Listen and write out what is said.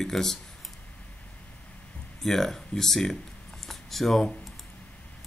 Because yeah, you see it. So.